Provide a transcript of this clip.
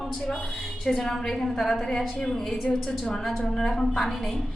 ছিল, সেজন্য আমরা এখানে তাড়াতাড়ি আসি। এবং এই যে হচ্ছে ঝর্ণা, ঝর্ণার এখন পানি নেই।